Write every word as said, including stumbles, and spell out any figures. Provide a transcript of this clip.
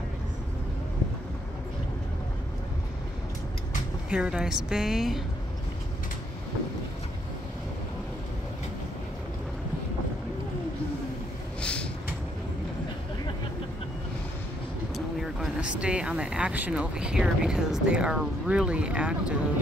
Paradise Bay. We are going to stay on the action over here because they are really active.